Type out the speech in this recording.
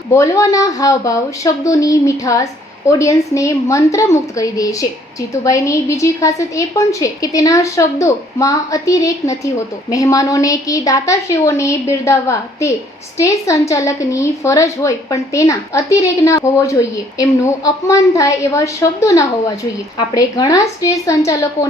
બોલવાના હાવભાવ, શબ્દોની મીઠાશ ઓડિયન્સને મંત્રમુગ્ધ કરી દે છે. જીતુભાઈની બીજી ખાસિયત એ પણ છે કે તેના શબ્દોમાં અતિરેક નથી હોતો. મહેમાનોને કે દાતાશ્રીઓને બિરદાવવા તે સ્ટેજ સંચાલકની ફરજ હોય, પણ તેના અતિરેક ના હોવો જોઈએ. એમનું અપમાન થાય એવા શબ્દો ના હોવા જોઈએ. આપણે ઘણા સ્ટેજ સંચાલકો.